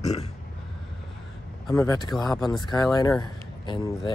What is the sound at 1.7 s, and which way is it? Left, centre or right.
Speech, centre.